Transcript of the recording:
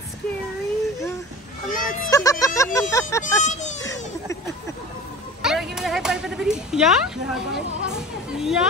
Scary. I'm not scary. Can I give you a high five for the video? Yeah? Yeah.